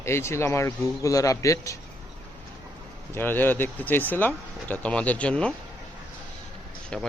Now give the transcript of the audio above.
এই ছিল আমার গুগুলার আপডেট। যারা যারা দেখতে চাইছিলাম, এটা তোমাদের জন্য। সবাই।